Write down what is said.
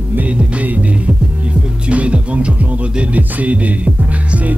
Mayday, Mayday, il faut que tu m'aides avant que j'engendre des décédés.